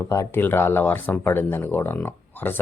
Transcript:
పార్టీలు రాళ్ళ వర్షం పడిందని కూడా. వర్షం.